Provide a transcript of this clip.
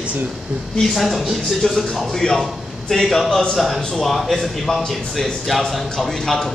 式。第三种形式就是考虑哦，这个二次函数啊，x 平方减4x 加3，考虑它可不。